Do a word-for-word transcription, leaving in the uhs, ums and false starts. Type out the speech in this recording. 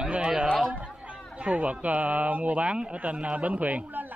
Cái uh, khu vực uh, mua bán ở trên uh, bến thuyền.